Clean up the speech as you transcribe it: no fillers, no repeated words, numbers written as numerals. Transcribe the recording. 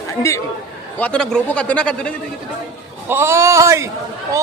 Hindi. Wato na grupo, kadto na, kadto na, kadto na, kadto na. Oy!